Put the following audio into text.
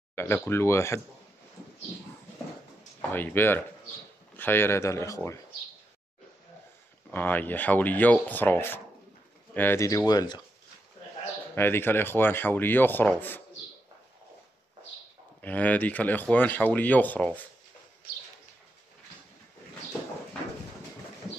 على كل واحد. الله يبارك خير هذا الاخوان. هاي حوليه وخروف، هذه اللي والده. هذيك الاخوان حوليه وخروف، هذيك الاخوان حوليه وخروف.